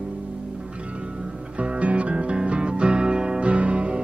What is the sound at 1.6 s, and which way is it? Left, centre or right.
Music, right.